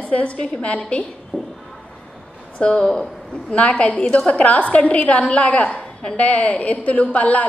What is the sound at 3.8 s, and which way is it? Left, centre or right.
A woman's voice, left.